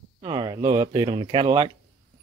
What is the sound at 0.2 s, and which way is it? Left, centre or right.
Speech, centre.